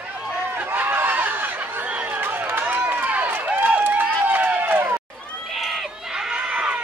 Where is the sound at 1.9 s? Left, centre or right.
Right.